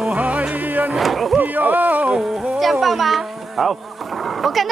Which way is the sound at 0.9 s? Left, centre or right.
Centre.